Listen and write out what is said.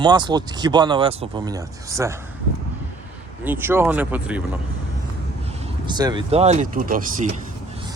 Масло хіба на весну поміняти. Все. Нічого не потрібно. Все в ідеалі, тут всі.